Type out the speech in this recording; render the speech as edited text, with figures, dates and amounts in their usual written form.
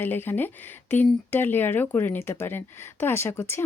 এখানে 3টা লেয়ারেও করে নিতে পারেন। তো আশা করছি।